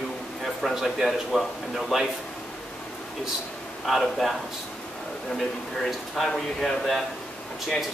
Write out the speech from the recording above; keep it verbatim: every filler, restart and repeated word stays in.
Have friends like that as well, and their life is out of balance. Uh, there may be periods of time where you have that, but chances